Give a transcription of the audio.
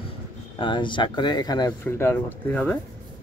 চাক করে এখানে ফিল্টার ভর্তি হবে।